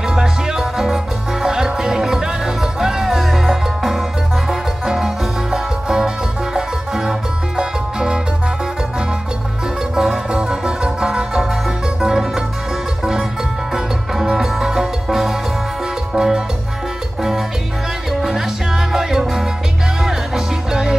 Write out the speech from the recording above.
Invasión, Arte Digital, compadre.